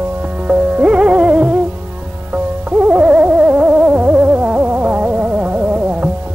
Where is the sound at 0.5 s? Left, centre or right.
Centre.